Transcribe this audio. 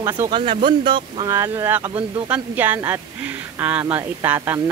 Masukal na bundok, mga kabundukan dyan at maitatam.